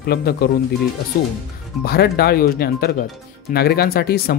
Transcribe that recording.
उपलब्ध करून दिली असून भारत डाळ योजनेअंतर्गत नागरिकांसाठी.